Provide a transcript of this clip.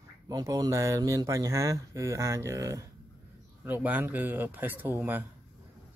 បងប្អូនដែលមានបញ្ហាគឺអាចរកបានគឺ Paste 2បាទ។